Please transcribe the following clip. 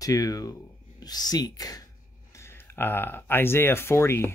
to seek. Isaiah 40,